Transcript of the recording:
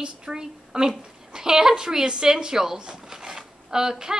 Pantry Essentials. Okay.